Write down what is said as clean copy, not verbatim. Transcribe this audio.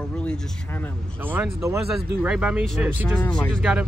Really just trying to. The ones that do right by me, shit. She just got